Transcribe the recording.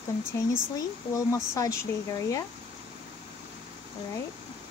Continuously, we'll massage the area. Alright.